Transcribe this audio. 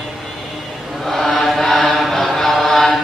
Buddhaṃ bhagavantaṃ